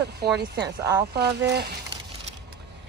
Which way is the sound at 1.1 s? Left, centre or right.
Right.